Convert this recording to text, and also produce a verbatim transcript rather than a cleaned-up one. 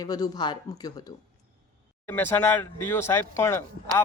વધુ ભાર મૂક્યો હતો. મહેસાણા ડુ સાહેબ પણ આ.